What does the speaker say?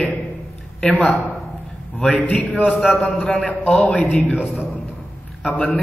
એમાં વૈદિક વ્યવસ્થા તંત્ર અને અવૈધિક વ્યવસ્થા તંત્ર, આ બંને.